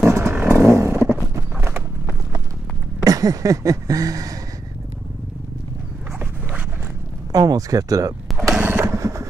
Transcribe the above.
Almost kept it up.